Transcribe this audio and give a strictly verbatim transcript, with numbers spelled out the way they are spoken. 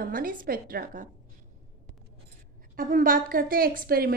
Raman spectra का। अब हम बात करते हैं एक्सपेरिमेंट।